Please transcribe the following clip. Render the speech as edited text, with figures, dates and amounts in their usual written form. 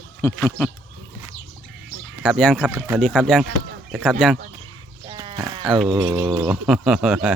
ครับยังครับ สวัสดีครับยัง จะครับยัง เออ